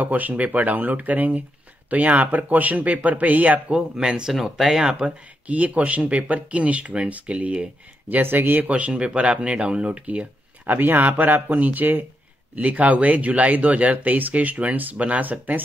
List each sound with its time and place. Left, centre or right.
0.0 s speech: right; by 4.2 s centre
4.3 s speech: centre
5.0 s speech: right
8.1 s speech: right
10.7 s speech: right